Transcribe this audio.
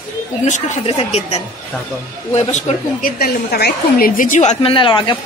وبنشكر حضرتك جدا. تحت أمرك. وبشكركم جدا لمتابعتكم للفيديو، أتمنى لو عجبكم.